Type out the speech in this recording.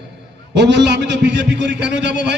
ও বললো আমি তো বিজেপি করি, কেন যাব ভাই?